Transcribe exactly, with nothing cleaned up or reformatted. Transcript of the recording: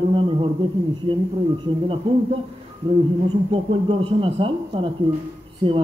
Una mejor definición y proyección de la punta. Redujimos un poco el dorso nasal para que se vaya.